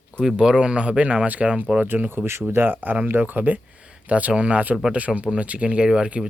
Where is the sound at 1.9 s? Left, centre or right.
Right.